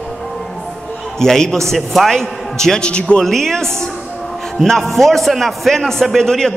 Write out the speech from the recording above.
E aí você vai diante de Golias, na força, na fé, na sabedoria.